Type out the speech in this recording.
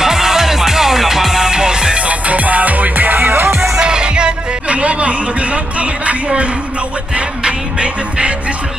Let us know. Because I'm coming back for you. Know what that mean, baby? Fat.